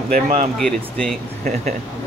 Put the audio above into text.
Let mom get it, Stink.